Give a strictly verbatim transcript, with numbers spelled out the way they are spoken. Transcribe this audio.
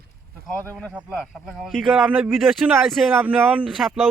তো খাওয়া যাবে না শাপলা? শাপলা খাওয়া কি করে আপনি বিদেশ থেকে আইছেন, আপনি এখন শাপলা।